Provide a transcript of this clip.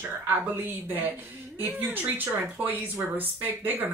I believe that if you treat your employees with respect, they're going to